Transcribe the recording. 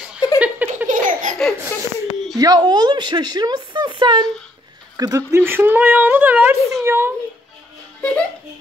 Ya oğlum şaşırmışsın sen. Gıdıklayayım şunun ayağını da versin ya.